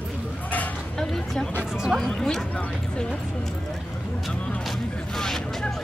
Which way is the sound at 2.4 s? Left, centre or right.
Left.